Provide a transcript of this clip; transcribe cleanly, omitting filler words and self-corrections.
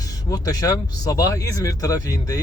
Muhteşem sabah İzmir trafiğindeyiz.